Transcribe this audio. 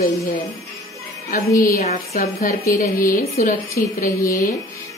गई है। अभी आप सब घर पे रहिए, सुरक्षित रहिए।